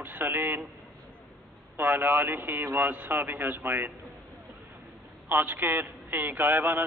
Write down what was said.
মুরসালিন ওয়া আলা আলিহি ওয়া আসহাবিহি আজমাইন। আজকের এই গায়েবানা।